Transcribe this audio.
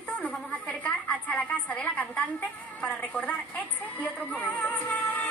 Nos vamos a acercar hasta la casa de la cantante para recordar este y otros momentos.